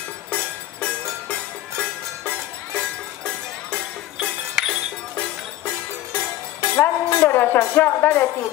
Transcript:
咱陆陆续续，咱的。